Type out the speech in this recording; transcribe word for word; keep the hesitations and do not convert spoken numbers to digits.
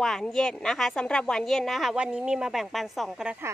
หวานเย็นนะคะสำหรับหวานเย็นนะคะ วันนี้มีมาแบ่งปันสองกระถาง